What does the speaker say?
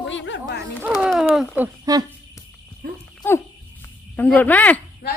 โอ้โอ้ฮะ โอ้ ตำรวจมา